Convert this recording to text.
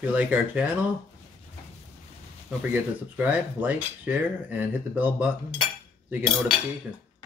If you like our channel, don't forget to subscribe, like, share, and hit the bell button so you get notifications.